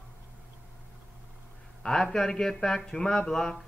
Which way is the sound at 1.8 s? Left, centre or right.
Centre.